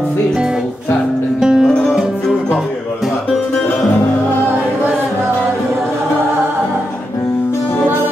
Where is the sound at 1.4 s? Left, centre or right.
Centre.